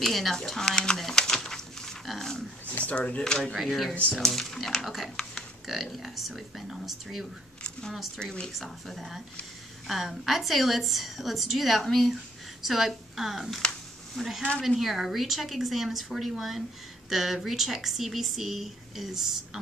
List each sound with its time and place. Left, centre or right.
0.0 s speech: centre
2.6 s speech: left
3.5 s speech: centre
8.2 s speech: centre
8.5 s speech: centre